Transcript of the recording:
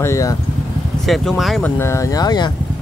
Thì xem số máy mình nhớ nha.